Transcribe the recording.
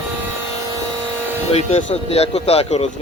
No i to jest jako tako.